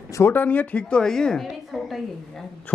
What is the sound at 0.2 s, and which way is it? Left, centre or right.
A woman's voice, left.